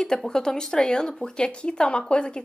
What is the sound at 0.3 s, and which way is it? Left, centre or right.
Speech, centre.